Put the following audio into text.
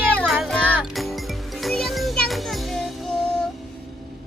와서 수영장도 놀고.